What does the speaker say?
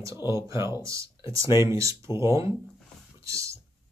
Opals. Its name is Pour Homme, which is